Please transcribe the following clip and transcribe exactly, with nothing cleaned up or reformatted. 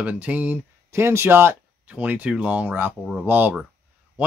seventeen ten shot twenty-two long rifle revolver.